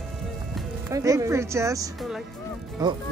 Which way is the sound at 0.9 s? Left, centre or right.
Centre.